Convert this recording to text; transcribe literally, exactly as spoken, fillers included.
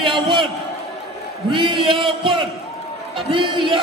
Are one. We are one. We are.